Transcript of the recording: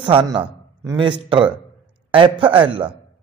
Son Mr. F.L.